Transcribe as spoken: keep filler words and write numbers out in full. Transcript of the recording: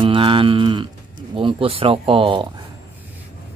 Dengan bungkus rokok.